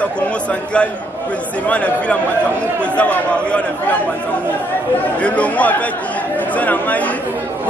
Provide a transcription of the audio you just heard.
Congo Central, précisément na ville ya Mbanza-Ngungu, président wa Warrior na ville ya Mbanza-Ngungu, Elongo avec cousin na ngai.